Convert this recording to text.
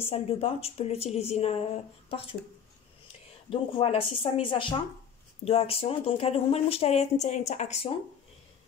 Salles de bain, tu peux l'utiliser partout. Donc voilà, c'est ça mes achats de Action. Donc هادو هما المشتريات نتاعي نتاع اكسيون.